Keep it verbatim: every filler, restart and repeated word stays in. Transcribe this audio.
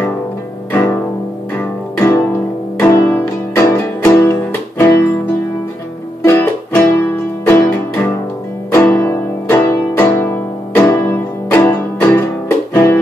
(no speech)